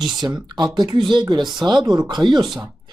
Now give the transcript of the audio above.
cisim alttaki yüzeye göre sağa doğru kayıyorsa